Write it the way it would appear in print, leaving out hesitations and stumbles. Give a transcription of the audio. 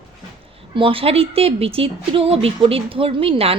মশারিতে বিচিত্র ও বিপরীতধর্মী নানা।